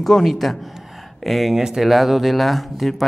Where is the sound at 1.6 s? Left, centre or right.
Centre.